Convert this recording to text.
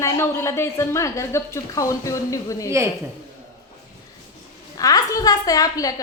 नाही, नवरीला द्यायचं आणि माघार गपचूप खाऊन पिऊन निघून यायचं. यायचं. असलंच असतंय आपल्याकडे.